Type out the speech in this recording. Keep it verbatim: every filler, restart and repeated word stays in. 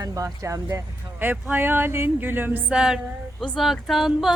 Bahçemde hep hayalin gülümser uzaktan.